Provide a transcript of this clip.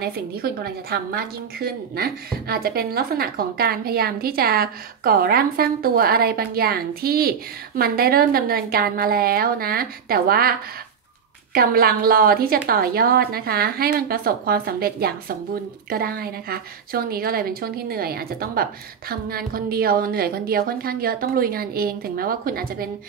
ในสิ่งที่คุณกำลังจะทำมากยิ่งขึ้นนะ อาจจะเป็นลักษณะของการพยายามที่จะก่อร่างสร้างตัวอะไรบางอย่างที่มันได้เริ่มดำเนินการมาแล้วนะ แต่ว่า กำลังรอที่จะต่อยอดนะคะ ให้มันประสบความสำเร็จอย่างสมบูรณ์ก็ได้นะคะ ช่วงนี้ก็เลยเป็นช่วงที่เหนื่อย อาจจะต้องแบบทำงานคนเดียวเหนื่อยคนเดียวค่อนข้างเยอะต้องลุยงานเอง ถึงแม้ว่าคุณอาจจะเป็น